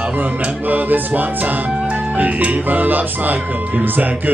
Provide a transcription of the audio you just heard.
I remember this one time, he even loved Schmeichel. He was that good.